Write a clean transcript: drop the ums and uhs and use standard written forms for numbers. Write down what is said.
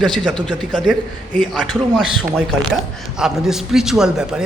রাশি জাতক জাতিকাদের এই 18 মাস সময়কালটা আপনাদের স্পিরিচুয়াল ব্যাপারে।